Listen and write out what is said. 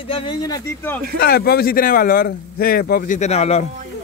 También llenatito. Ah, el Pop sí tiene valor. Sí, el Pop sí tiene valor.